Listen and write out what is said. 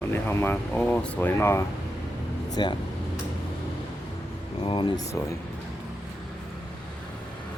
วันนี้เฮามา โอ้ สวยเนาะ เนี่ย โอ้ นี่สวย